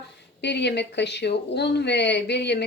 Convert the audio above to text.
1 yemek kaşığı un ve 1 yemek